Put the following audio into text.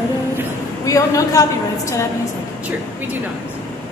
We own no copyrights to that music. True, we do not.